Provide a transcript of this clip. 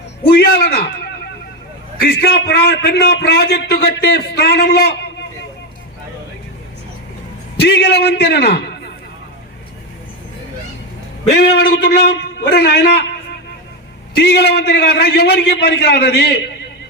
ఉయ్యాలనా? Krishna Penna project కట్టే స్థానంలో తీగల వంతెననా? మేమేం అడుగుతున్నాం? ఒరే నాయనా, తీగల వంతెన కాదురా, ఎవరికి పనికిరాదు అది.